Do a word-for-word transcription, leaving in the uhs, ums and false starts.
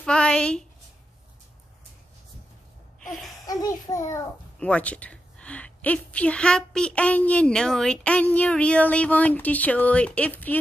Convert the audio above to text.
Five. And be Watch it. If you're happy and you know it, and you really want to show it, if you